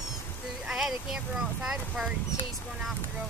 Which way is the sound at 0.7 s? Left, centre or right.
Centre.